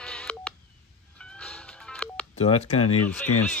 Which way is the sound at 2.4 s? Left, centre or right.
Left.